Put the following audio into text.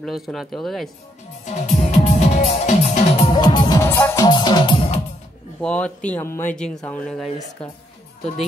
लोग सुनाते होगा गाइस। बहुत ही अमेजिंग साउंड है गाइस इसका। तो।